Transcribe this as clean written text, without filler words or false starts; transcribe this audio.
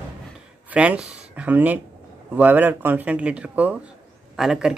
Friends, हमने vowel और consonant letter को अलग करके।